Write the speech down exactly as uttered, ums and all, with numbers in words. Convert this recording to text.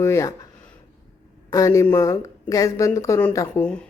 आणि मग गॅस बंद करून टाकू.